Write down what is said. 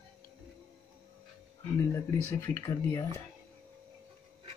हमने लकड़ी से फिट कर दिया है।